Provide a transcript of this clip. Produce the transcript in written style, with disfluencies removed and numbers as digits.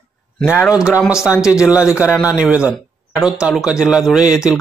न्याडोद ग्रामस्थांचे जिल्हाधिकाऱ्यांना निवेदन. न्याडोद, तालुका जिल्हा धुळे येथील.